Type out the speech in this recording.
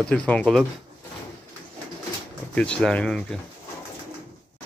Telefon qilib olib ketishlari mumkin.